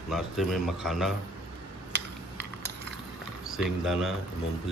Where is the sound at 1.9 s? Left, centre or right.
Right.